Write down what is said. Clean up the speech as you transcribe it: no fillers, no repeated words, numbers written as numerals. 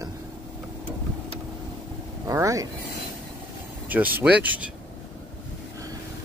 All right, just switched.